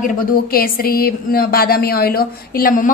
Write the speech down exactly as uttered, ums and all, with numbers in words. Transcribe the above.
ಆಗಿರ್ಬೋದು, ಕೇಸರಿ, ಬಾದಾಮಿ ಆಯಿಲು, ಇಲ್ಲ ನಮ್ಮಮ್ಮ.